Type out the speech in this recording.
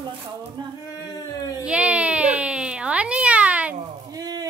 Yay! O, ano yan? Yay!